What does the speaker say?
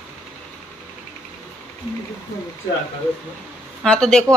हाँ तो देखो।